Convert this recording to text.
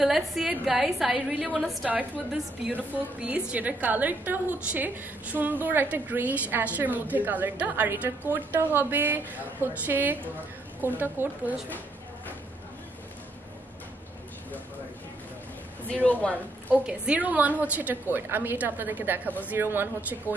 Let's see it, guys. I really want to start with this beautiful piece, যেটার কালারটা হচ্ছে সুন্দর একটা গ্রেইশ অ্যাশের মধ্যে কালারটা। আর এটার কোডটা হবে হচ্ছে, কোনটা কোড প্রদর্শন? 01। ওকে, 01 হচ্ছে এটা কোড। আমি এটা আপনাদেরকে দেখাবো। 01 হচ্ছে কোড।